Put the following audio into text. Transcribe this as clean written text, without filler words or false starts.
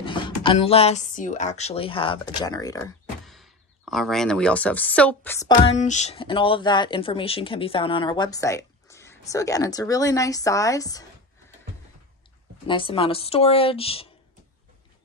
Unless you actually have a generator. All right, and then we also have soap, sponge, and all of that information can be found on our website. So again, it's a really nice size, nice amount of storage.